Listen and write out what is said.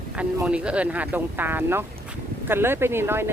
อันหมองนี้ก็เอิ้นหาดดงตาลเนาะ กันเลยไปนิดหน่อย